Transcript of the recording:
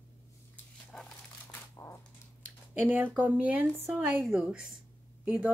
En el comienzo hay luz, y